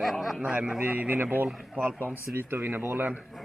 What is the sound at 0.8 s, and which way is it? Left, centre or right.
Speech, right.